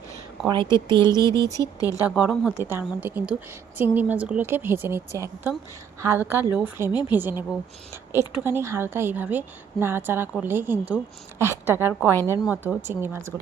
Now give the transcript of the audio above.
কড়াইতে তেল দিয়ে দিয়েছি, তেলটা গরম হতে তার মধ্যে কিন্তু চিংড়ি মাছগুলোকে ভেজে নিচ্ছি। একদম হালকা লো ফ্লেমে ভেজে নেব। একটুখানি হালকা এইভাবে নাড়াচাড়া করলেই কিন্তু 1 টাকার কয়েনের মতো চিংড়ি মাছগুলো।